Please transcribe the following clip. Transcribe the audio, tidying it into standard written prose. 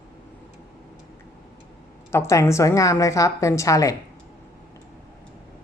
ตกแต่งสวยงามเลยครับ เป็น chalet.